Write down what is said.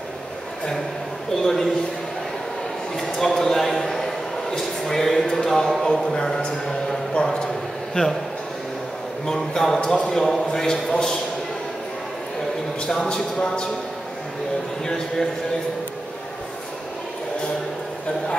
En onder die getrapte lijn is de foyer totaal open naar het park toe. Ja. De monumentale trap die al aanwezig was in de bestaande situatie, die hier is weergegeven, heb ik